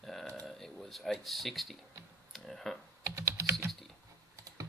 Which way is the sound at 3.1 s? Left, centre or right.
Right.